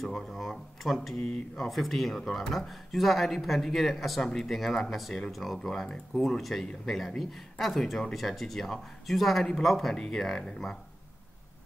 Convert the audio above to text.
ဆိုတော့ကျွန်တော်20 15လို့ပြောလိုက်မယ်နော်။ User ID ဖန်တီးခဲ့တဲ့ assembly သင်ခန်းစာ20လို့ကျွန်တော်တို့ပြောလိုက်မယ်။ Go လို့တစ်ချက်ရေးနှိပ်လိုက်ပြီ။အဲ့ဆိုရင်ကျွန်တော်တို့တခြားကြည့်ကြည့်အောင် user ID ဘယ်လောက်ဖန်တီးခဲ့ရလဲဒီမှာ။